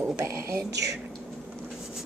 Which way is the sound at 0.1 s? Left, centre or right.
Right.